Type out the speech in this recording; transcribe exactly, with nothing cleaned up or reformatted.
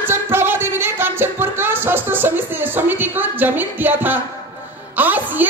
कांचन प्रभा देवी ने कांचनपुर को स्वास्थ्य समिति समिति को जमीन दिया था। आज ये।